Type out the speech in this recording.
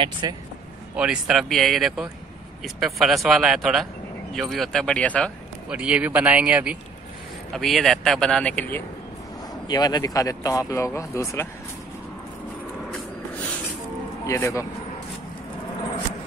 से। और इस तरफ भी है, ये देखो इस पे फरस वाला है थोड़ा, जो भी होता है बढ़िया सा। और ये भी बनाएंगे अभी, अभी ये रहता है बनाने के लिए। ये वाला दिखा देता हूँ आप लोगों को दूसरा, ये देखो।